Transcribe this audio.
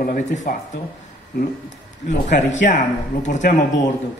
L'avete fatto, lo carichiamo, lo portiamo a bordo.